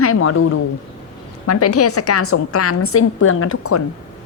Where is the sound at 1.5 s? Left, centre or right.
Left.